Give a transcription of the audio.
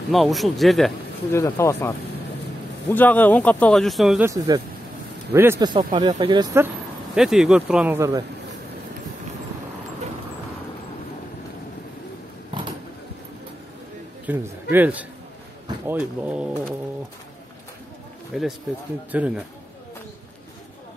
Мына ушул жерден табасыңар. Бул жагы оң капталга жүрсөңүздөр, сиздер велосипед саткан жакка киресиздер. Тетиги көрүп турганыңыздардай. Жүрүңүздөр, киреличи. Ойбо. Велосипеддин түрүнө.